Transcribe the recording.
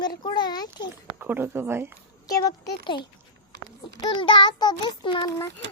कुठं नाही ते. कुठं ग बाई? ते बघ तिथे. तुला आता दिसणार नाही.